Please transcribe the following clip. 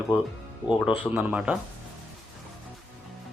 ఒకటి వస్తుందన్నమాట.